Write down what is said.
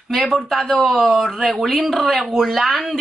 Me he portado regulín, regulán.